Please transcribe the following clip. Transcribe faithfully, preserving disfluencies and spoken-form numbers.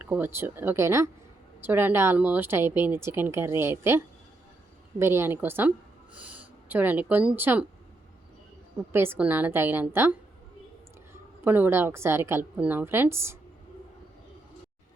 పెట్టుకోవచ్చు. ఓకేనా? చూడండి, ఆల్మోస్ట్ అయిపోయింది చికెన్ కర్రీ అయితే బిర్యానీ కోసం. చూడండి, కొంచెం ఉప్పు వేసుకున్నాను తగినంత. ఇప్పుడు కూడా ఒకసారి కలుపుకుందాం ఫ్రెండ్స్.